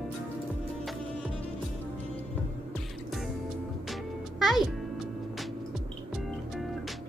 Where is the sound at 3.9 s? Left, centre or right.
Centre.